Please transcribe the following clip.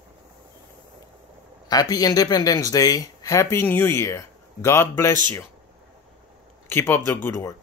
Happy Independence Day, Happy New Year. God bless you. Keep up the good work.